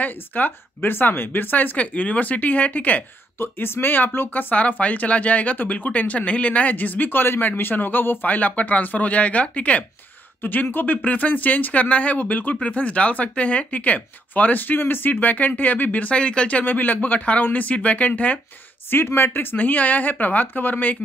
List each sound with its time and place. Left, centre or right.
0.0 s speech: left
3.3 s speech: left
10.4 s speech: left
16.6 s speech: left
18.9 s speech: left